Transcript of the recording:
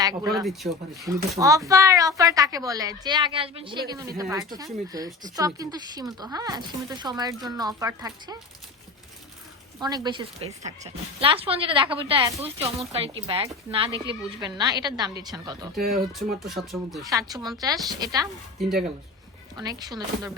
ব্যাগগুলো। অফারে দিচ্ছি, অফারে, সীমিত সময়। অফার, অফার কাকে বলে? যে আগে আসবেন সে কিন্তু নিতে পারছেন। সীমিত। স্টক কিন্তু সীমিত, হ্যাঁ, সীমিত সময়ের জন্য অফার থাকছে, অনেক বেশি স্পেস থাকছে। লাস্ট ওয়ান যেটা দেখাবো, এটা এত চমৎকার একটি ব্যাগ, না দেখলে বুঝবেন না। এটার দাম দিচ্ছেন কত? এটা হচ্ছে মাত্র 750। 750। এটা তিনটা কালার। অনেক সুন্দর সুন্দর।